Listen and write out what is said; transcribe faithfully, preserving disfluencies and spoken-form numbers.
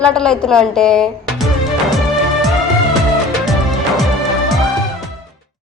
కొట్లాటలు అవుతున్నాయంటే.